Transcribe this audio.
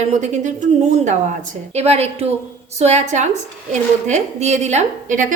এর মধ্যে কিন্তু একটু নুন দেওয়া আছে। এবার একটু সয়া চাংস এর মধ্যে দিয়ে দিলাম। এটাকে